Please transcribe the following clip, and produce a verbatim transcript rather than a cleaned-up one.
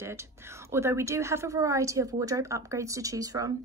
Although we do have a variety of wardrobe upgrades to choose from.